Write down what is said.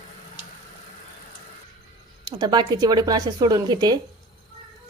आता बाकीचे वडे पण असे सोडून घेते.